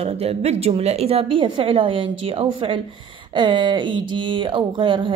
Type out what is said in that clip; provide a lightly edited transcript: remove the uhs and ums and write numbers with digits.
بالجملة إذا بها فعل ing أو فعل ed أو غيرها.